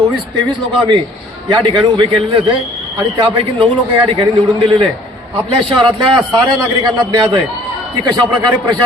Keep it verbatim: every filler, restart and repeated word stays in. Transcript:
चोवीस तेवीस लोक आम्ही या ठिकाणी उभे केलेले होते आणि त्यापैकी नऊ लोक या ठिकाणी निवडून दिलेले आहे. आपल्या शहरातल्या साऱ्या नागरिकांना ज्ञात आहे की कशा प्रकारे प्रशासन.